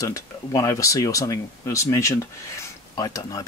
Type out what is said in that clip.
1 over C or something was mentioned. I don't know.